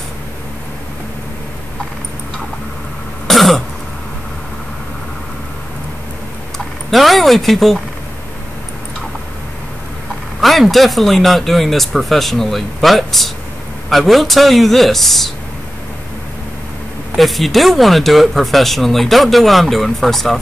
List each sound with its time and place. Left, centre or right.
3.3 s cough: centre
6.9 s a sound: centre
10.4 s speech: centre
17.1 s speech: centre